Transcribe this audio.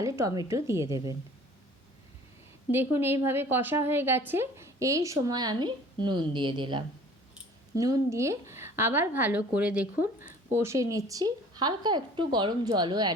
Tomato দিয়ে দেবেন। দেখুন এইভাবে কষা হয়ে গেছে। এই সময় আমি নুন দিয়ে দিলাম। নুন দিয়ে আবার ভালো করে দেখুন কষে নিচ্ছি। হালকা একটু গরম জলও অ্যাড।